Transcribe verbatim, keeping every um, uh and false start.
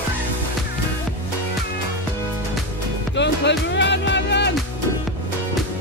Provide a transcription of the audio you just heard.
Go on, Clover, run, run, run!